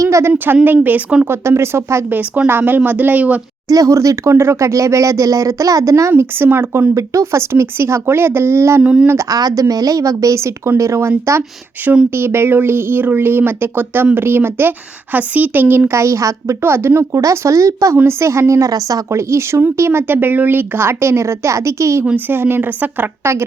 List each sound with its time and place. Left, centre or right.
0.0 s a sound: right
0.3 s speech: right
1.3 s speech: right
2.0 s speech: right
3.7 s speech: right
6.9 s speech: right
8.8 s speech: centre
9.3 s speech: right
11.8 s speech: right
12.1 s speech: right
15.9 s speech: right
17.1 s speech: right
17.9 s speech: right
19.1 s speech: right